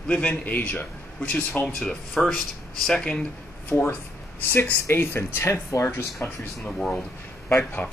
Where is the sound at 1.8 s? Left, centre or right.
Centre.